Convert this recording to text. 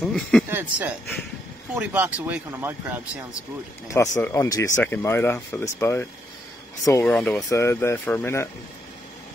Dead set. $40 a week on a Mudcrab sounds good now. Plus, onto your second motor for this boat. I thought we were onto a third there for a minute.